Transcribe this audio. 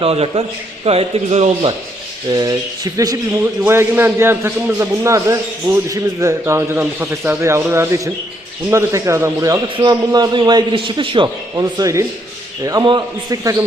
Kalacaklar. Gayet de güzel oldular. Çiftleşip yuvaya girmeyen diğer takımımız da bunlardı. Bu dişimiz de daha önceden bu kafeslerde yavru verdiği için bunları da tekrardan buraya aldık. Şu an bunlarda yuvaya giriş çıkış yok. Onu söyleyeyim. Ama üstteki takım